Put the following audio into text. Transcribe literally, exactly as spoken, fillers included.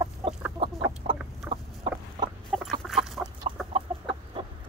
(no speech)